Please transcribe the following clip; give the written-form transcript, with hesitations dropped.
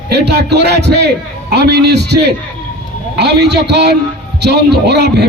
এটা করেছে, আমি নিশ্চিত। আমি যখন ওরা।